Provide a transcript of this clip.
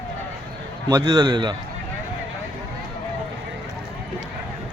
ಮಧ್ಯದಲ್ಲಿಲ್ಲ.